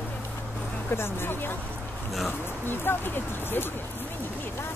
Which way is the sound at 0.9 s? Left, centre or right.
Left.